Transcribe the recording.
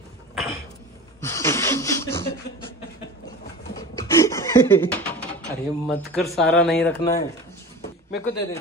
अरे मत कर, सारा नहीं रखना है, मेरे को दे दे।